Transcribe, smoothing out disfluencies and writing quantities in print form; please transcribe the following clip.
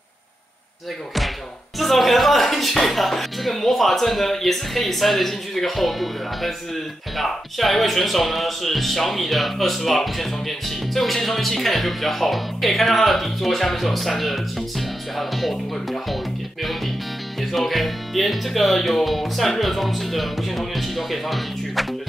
这在跟我开玩笑吗？这怎么可能放得进去啊？这个魔法阵呢，也是可以塞得进去这个厚度的啦，但是太大了。下一位选手呢是小米的20瓦无线充电器，这无线充电器看起来就比较厚了，可以看到它的底座下面是有散热的机制啊，所以它的厚度会比较厚一点，没有问题，也是 OK。连这个有散热装置的无线充电器都可以放得进去，所以。